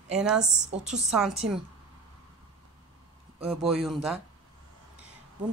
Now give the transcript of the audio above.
En az 30 santim boyunda. Bunu